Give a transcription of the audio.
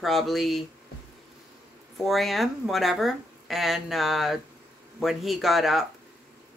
Probably 4 a.m., whatever. And when he got up,